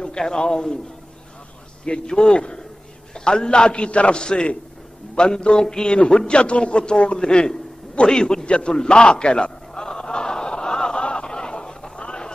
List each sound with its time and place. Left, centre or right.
0.0 s a man's voice: centre
1.9 s a man's voice: left
5.1 s a sound: centre